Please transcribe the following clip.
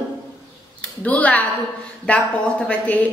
Do lado da porta vai ter